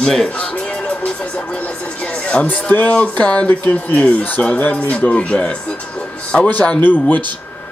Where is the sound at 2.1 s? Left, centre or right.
Left.